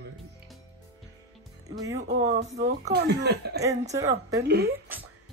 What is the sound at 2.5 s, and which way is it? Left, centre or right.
Speech, centre.